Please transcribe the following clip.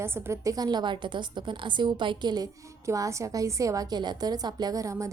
असं प्रत्येकाला वाटत असतं. पण असे उपाय केले किंवा अशा काही सेवा केल्या तरच आपल्या घरामध्ये.